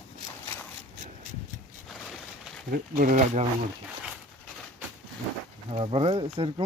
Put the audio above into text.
ഇവിടെ ഒരു അടയാളം കൊടുക്കാം. റബ്ബർ ശരിക്കും.